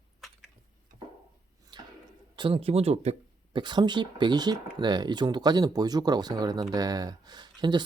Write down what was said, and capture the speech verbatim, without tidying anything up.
저는 기본적으로 백, 백삼십, 백이십? 네, 이 정도까지는 보여줄 거라고 생각을 했는데 현재.